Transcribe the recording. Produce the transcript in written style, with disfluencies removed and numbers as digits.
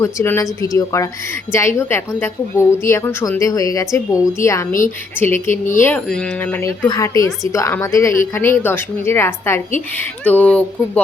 হচ্ছিলো না যে ভিডিও করা। যাই হোক, এখন দেখো বৌদি, এখন সন্ধে হয়ে গেছে, বৌদি আমি ছেলেকে নিয়ে মানে একটু হাটে এসেছি। তো আমাদের এখানে 10 মিনিটের রাস্তা আর কি। তো খুব।